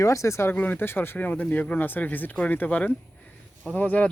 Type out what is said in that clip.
viewers, এই চারাগুলো নিতে সরাসরি আমাদের নিয়োগ্রো নার্সারি ভিজিট করে নিতে পারেন, অথবা যারা